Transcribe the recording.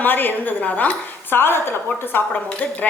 மாதிரி இருந்ததுனா தான் சாதத்தில் போட்டு சாப்பிடும் போது.